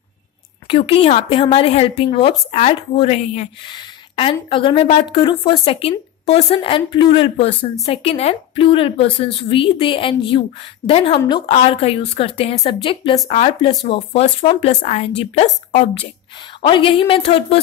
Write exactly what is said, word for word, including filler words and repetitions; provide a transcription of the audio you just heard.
क्योंकि यहाँ पे हमारे helping verbs add हो रहे हैं। एंड अगर मैं बात करूँ for second person and plural person, second and plural person, we, they and you, then हम लोग आर का यूज करते हैं, subject plus are plus verb first form plus I N G plus object. और यही मैं थर्ड पर्सन।